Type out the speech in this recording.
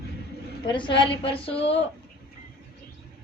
परसू आली परसू.